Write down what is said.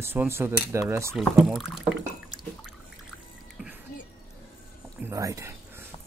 This one so that the rest will come out. Right.